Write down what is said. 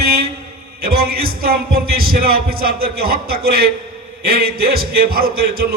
এবং ইসলামপন্থী সেনা অফিসারদেরকে হত্যা করে এই দেশকে ভারতের জন্য।